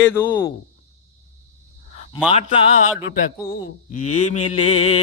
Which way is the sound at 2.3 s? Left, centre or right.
Centre.